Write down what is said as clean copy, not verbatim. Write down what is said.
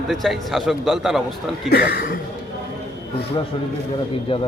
চাই শাসক দল তার অবস্থান ক্লিয়ার করুক। ফুরফুরা শরীফের যারা পীরজাদা।